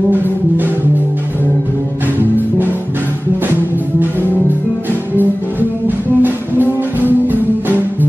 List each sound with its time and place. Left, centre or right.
0.1 s music: right
5.1 s music: right